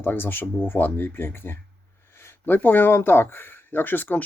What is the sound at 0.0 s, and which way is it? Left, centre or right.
Speech, left.